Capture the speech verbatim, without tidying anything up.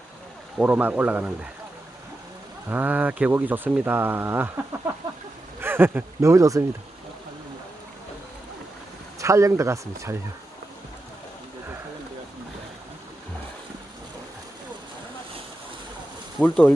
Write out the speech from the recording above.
오르막 올라가는데. 아, 계곡이 좋습니다. 너무 좋습니다. 촬영도 갔습니다. 촬영. 물도.